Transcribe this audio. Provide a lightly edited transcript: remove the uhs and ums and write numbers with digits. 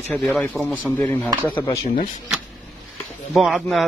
هذه راهي promotion دايرينها 3 ب 20000. Bon، عندنا.